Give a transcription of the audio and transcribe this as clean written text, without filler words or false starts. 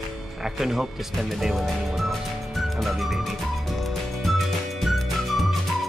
I couldn't hope to spend the day with anyone else. I love you, baby.